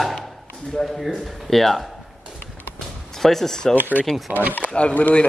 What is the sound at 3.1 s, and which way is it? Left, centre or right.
Speech, centre.